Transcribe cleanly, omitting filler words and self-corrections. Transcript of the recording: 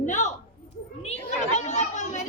No.